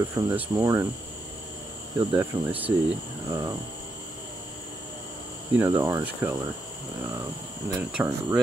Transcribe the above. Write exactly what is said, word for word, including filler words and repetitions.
From this morning, you'll definitely see, uh, you know, the orange color, uh, and then it turned red.